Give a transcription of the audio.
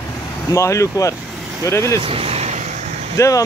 Mahluk var. Görebilirsiniz. Devam.